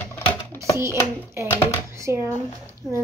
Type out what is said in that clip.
C&A serum. And then